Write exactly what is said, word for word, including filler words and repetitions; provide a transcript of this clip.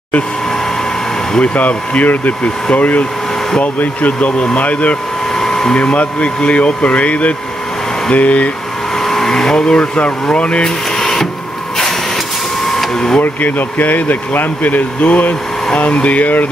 We have here the Pistorius twelve inch double miter, pneumatically operated. The motors are running, it's working okay, the clamping is doing, and the air.